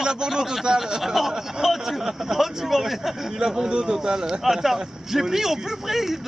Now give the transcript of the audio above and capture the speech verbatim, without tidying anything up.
L'abandon total. Oh, tu, oh, tu m'en viens. Il abandon total. Attends, j'ai pris au plus près.